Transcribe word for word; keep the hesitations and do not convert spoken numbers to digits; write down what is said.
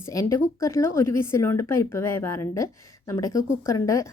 എന്റെ കുക്കറിൽ ഒരു വിസിലുകൊണ്ട് പരിപ്പ് വേവാറുണ്ട്. നമ്മുടെയൊക്കെ കുക്കറിന്റെ.